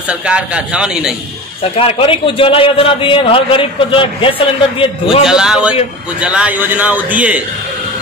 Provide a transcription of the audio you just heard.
सरकार का ध्यान ही नहीं। सरकार करी को उज्ज्वला योजना दिए, हर गरीब को जो है गैस सिलेंडर दिए, उज्ज्वला योजना वो दिए।